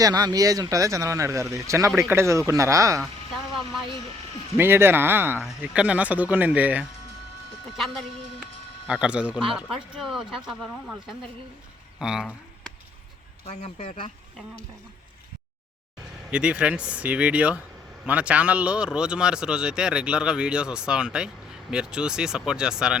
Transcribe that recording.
మీ age ఉంటుందా చంద్రబాబు నాయుడు గారిది? చిన్నప్పుడు ఇక్కడే చదువుకున్నారా? చంద్రబాబు మా ఈడు. మీ ఏడేనా? ఇక్కడనేనా చదువుకునింది? ఇక్కడ చంద్రగిరి. అక్కడ చదువుకున్నారు. ఫస్ట్ చేతాపురం, మళ్ళీ చంద్రగిరి. రంగంపేట. రంగంపేట. ఇది ఫ్రెండ్స్ ఈ వీడియో. మన ఛానల్లో రోజు మార్చి రోజు అయితే రెగ్యులర్గా వీడియోస్ వస్తూ ఉంటాయి. మీరు చూసి సపోర్ట్ చేస్తారని.